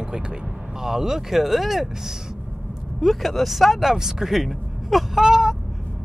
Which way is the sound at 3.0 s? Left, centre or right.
Centre.